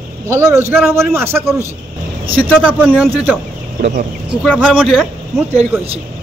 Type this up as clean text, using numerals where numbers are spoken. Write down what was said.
ଭଲ ରୋଜଗାର ହେବ ବୋଲି ମୁଁ ଆଶା କରୁଛି। ଶୀତତାପ ନିୟନ୍ତ୍ରିତ କୁକୁଡ଼ା ଫାର୍ମଟିଏ ମୁଁ ତିଆରି କରିଛି।